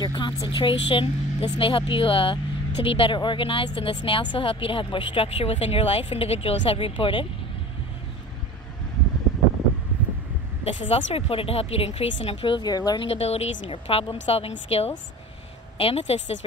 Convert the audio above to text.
Your concentration. This may help you to be better organized, and this may also help you to have more structure within your life, individuals have reported. This is also reported to help you to increase and improve your learning abilities and your problem-solving skills. Amethyst is